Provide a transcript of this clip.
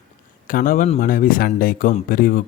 கணவன் மனைவி சண்டைக்கும் பிரிவுக்கும்.